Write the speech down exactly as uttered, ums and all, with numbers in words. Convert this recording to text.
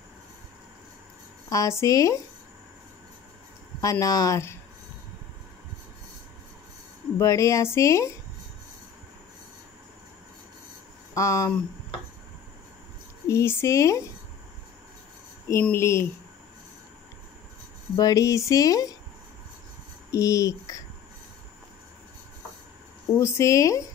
आ से अनार, बड़े आ से आम, ई से इमली, बड़ी से ईख, उ से।